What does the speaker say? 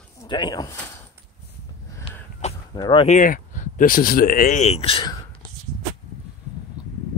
Damn. Now right here, this is the eggs.